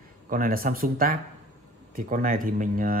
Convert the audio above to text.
Con này là Samsung Tab. Thì con này thì mình